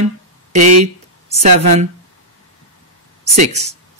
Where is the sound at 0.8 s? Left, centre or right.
Centre.